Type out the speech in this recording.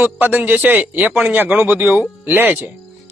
ઉત્પાદન જે છે એ પણ અહીંયા ઘણું બધું એવું લે છે.